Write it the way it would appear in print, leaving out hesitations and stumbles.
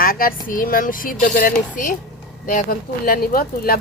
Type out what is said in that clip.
শাক আর সিম আমি সিদ্ধ করে নিছি, তো এখন তুইলা নিব, তুইলা।